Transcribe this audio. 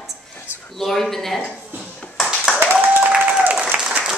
Lori Bennett.